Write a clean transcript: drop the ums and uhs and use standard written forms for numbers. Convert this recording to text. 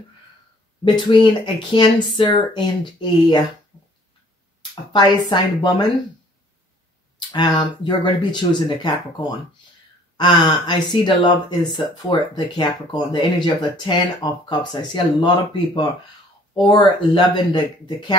Between a Cancer and a fire sign woman, you're going to be choosing the Capricorn. I see the love is for the Capricorn, the energy of the Ten of Cups. I see a lot of people or loving the